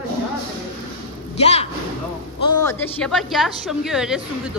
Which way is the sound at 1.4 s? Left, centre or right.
Centre.